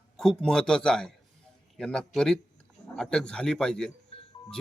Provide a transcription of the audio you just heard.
खूप महत्त्वाचा आहे. यांना त्वरित अटक झाली पाहिजे.